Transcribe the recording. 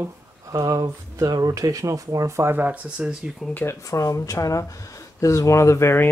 Of the rotational 4 and 5 axes you can get from China. This is one of the variants.